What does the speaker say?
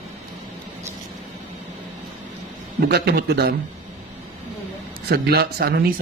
Bugat kamot ko, dam. Sa ano ni?